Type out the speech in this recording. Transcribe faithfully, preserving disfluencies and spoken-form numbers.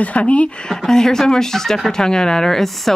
Honey. And here's one where she stuck her tongue out at her. It's so